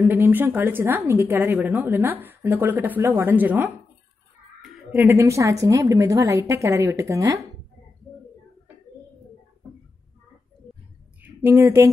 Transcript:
2 நிமிஷம் கழிச்சு தான் நீங்கள் கிளறி விடணும். இல்லைன்னா அந்த கொழுக்கட்டை ஃபுல்லாக உடஞ்சிரும். 2 நிமிஷம் ஆச்சுங்க. இப்படி மெதுவாக லைட்டாக கிளறி விட்டுக்குங்க. நீங்கள் இந்த தேங்காய்